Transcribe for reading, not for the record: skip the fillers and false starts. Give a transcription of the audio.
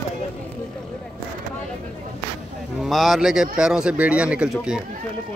मारले के पैरों से बेड़ियां निकल चुकी हैं।